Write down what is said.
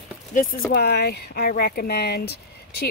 This is why I recommend